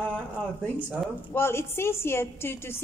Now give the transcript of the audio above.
I think so. Well, it says here 2 to